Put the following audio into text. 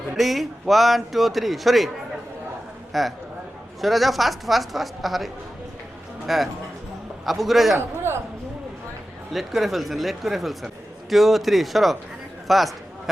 Ready, 1 2 3, sorry. হ্যাঁ, সরে যাও, fast fast fast. আহারে, হ্যাঁ আপু ঘুরে যান। লেট করে ফেলছেন, লেট করে ফেলছেন। 2 3, সরো, ফাস্ট।